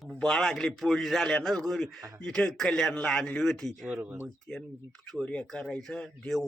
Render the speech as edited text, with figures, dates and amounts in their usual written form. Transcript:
बाळाकली पोळी झाल्या ना इथं कल्याणला आणली होती. मग त्यांनी चोऱ्या करायचं देव.